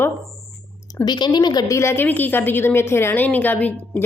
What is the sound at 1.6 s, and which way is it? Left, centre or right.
Speech, left.